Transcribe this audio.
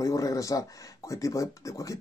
Prohíbo regresar cualquier tipo de cualquier.